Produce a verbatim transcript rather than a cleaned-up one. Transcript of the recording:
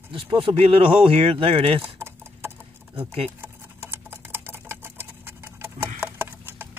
There's supposed to be a little hole here. There it is. Okay.